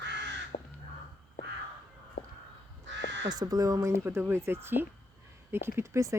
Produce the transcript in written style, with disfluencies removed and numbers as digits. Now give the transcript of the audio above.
Особливо мені подобаються ті, які підписані.